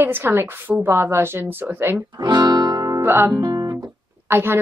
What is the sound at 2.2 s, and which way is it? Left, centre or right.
Music, right.